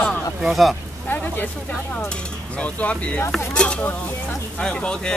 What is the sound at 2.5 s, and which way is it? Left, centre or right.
Speech, centre.